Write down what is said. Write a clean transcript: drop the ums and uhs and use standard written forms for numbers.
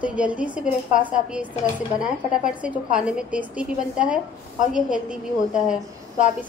तो जल्दी से ब्रेकफास्ट आप ये इस तरह से बनाएं फटाफट से, जो खाने में टेस्टी भी बनता है और ये हेल्दी भी होता है। तो आप इसे।